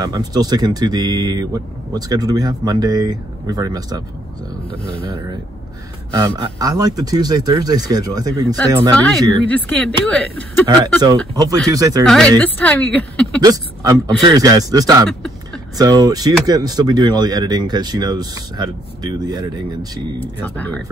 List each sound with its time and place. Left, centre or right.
0.0 s speech: centre
6.1 s speech: centre
9.5 s speech: centre
11.3 s speech: centre
12.4 s speech: centre
13.4 s speech: centre
15.0 s a sound: centre
15.8 s speech: centre
20.2 s speech: centre